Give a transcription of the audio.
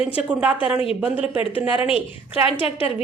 చెల్లించకుండా తనను ఇబ్బందులు పెడుతున్నారని కాంట్రాక్టర్.